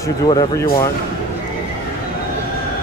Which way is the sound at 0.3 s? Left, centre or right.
Centre.